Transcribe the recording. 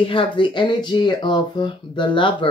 We have the energy of the Lover.